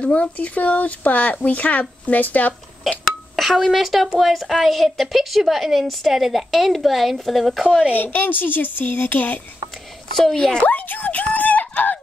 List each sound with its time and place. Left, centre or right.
0.0 s speech: left
3.3 s a woman's voice: centre
7.9 s speech: left
10.3 s speech: centre
10.6 s speech: left